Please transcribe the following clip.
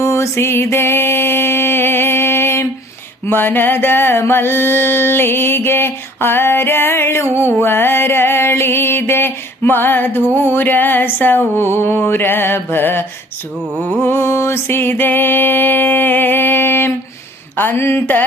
ಸೂಸಿದೆ. ಮನದ ಮಲ್ಲಿಗೆ ಅರಳು ಅರಳಿದೆ, ಮಧುರ ಸೌರಭ ಸೂಸಿದೆ. ಅಂತ.